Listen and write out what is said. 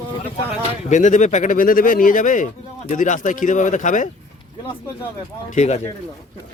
বেঁধে দেবে, প্যাকেটে বেঁধে দেবে, নিয়ে যাবে। যদি রাস্তায় খিদে পাবে তো খাবে। ঠিক আছে।